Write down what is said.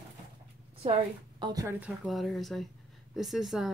Sorry, I'll try to talk louder as I... This is